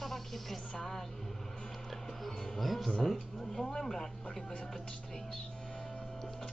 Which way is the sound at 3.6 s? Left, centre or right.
Centre.